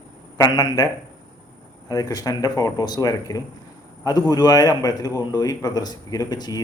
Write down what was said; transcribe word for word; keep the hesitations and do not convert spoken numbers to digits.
കണ്ണന്റെ, അതായത് കൃഷ്ണന്റെ ഫോട്ടോസ് വരയ്ക്കലും അത് ഗുരുവായൂർ അമ്പലത്തിൽ കൊണ്ടുപോയി പ്രദർശിപ്പിക്കലൊക്കെ ചെയ്യും.